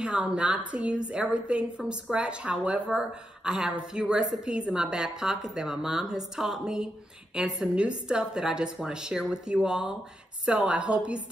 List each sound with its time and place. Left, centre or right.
0.0 s a woman's voice: centre